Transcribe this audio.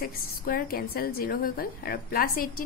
X square cancel, 0 হৈ গ'ল আৰু plus 18।